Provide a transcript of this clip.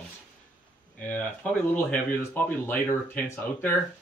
Yeah, it's probably a little heavier. There's probably lighter tents out there.